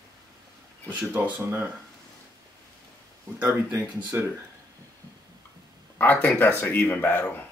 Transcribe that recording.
What's your thoughts on that? With everything considered. I think that's an even battle.